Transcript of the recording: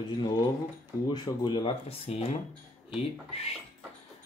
De novo, puxo a agulha lá para cima e